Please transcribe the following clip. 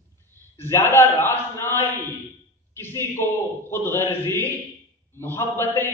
ज्यादा रास ना आई किसी को खुद गर्जी, मोहब्बतें।